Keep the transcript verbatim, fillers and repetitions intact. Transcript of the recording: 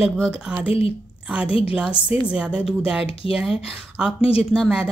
लगभग आधे ली आधे ग्लास से ज़्यादा दूध ऐड किया है। आपने जितना मैदा।